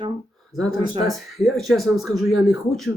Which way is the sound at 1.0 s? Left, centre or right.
Centre.